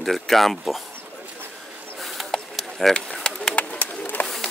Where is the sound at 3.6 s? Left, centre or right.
Left.